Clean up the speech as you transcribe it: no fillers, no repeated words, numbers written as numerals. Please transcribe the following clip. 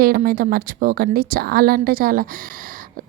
చేయడం అయితే మర్చిపోకండి. చాలా అంటే చాలా.